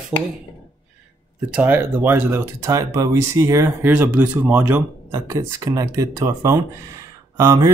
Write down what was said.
The wires are a little too tight, but we see here, here's a Bluetooth module that gets connected to our phone. Here.